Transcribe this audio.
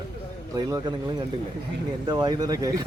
ട്രെയിലറൊക്കെ നിങ്ങളും കണ്ടില്ലേ? ഇനി എന്റെ വായി തന്നെ കേൾക്കാം.